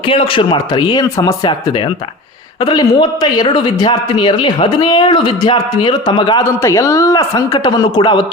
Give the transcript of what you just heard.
ಕೇಳೋಕೆ ಶುರು ಮಾಡ್ತಾರೆ, ಏನು ಸಮಸ್ಯೆ ಆಗ್ತಿದೆ ಅಂತ. ಅದರಲ್ಲಿ 32 ವಿದ್ಯಾರ್ಥಿನಿಯರಲ್ಲಿ 17 ವಿದ್ಯಾರ್ಥಿನಿಯರು ತಮಗಾದಂಥ ಎಲ್ಲ ಸಂಕಟವನ್ನು ಕೂಡ ಅವತ್ತು.